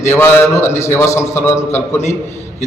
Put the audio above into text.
దేవాలయాలు, అన్ని సేవా సంస్థలను కలుపుకొని.